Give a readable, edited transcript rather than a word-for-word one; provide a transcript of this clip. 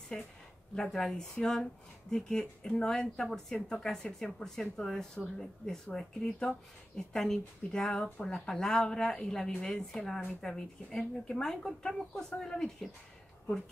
La tradición de que el 90%, casi el 100% de sus escritos están inspirados por las palabras y la vivencia de la Mamita Virgen. Es lo que más encontramos cosas de la Virgen, porque